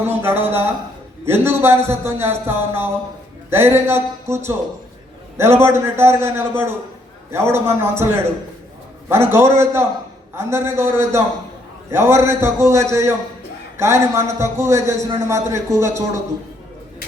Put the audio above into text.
గడవదా? ఎందుకు బానిసత్వం చేస్తా ఉన్నావు? ధైర్యంగా కూర్చో, నిలబడు, నిటారుగా నిలబడు. ఎవడు మనం వంచలేడు. మనం గౌరవిద్దాం, అందరినీ గౌరవిద్దాం, ఎవరిని తక్కువగా చేయం. కానీ మన తక్కువగా చేసిన మాత్రం ఎక్కువగా చూడొద్దు.